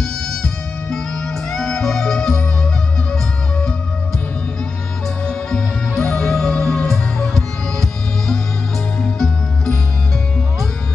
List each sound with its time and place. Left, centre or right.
0.0 s music: centre
5.2 s music: centre